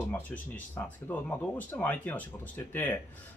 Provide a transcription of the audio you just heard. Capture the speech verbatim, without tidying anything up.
まあ中心にしてたんですけど、まあ、どうしてもアイティーの仕事してて、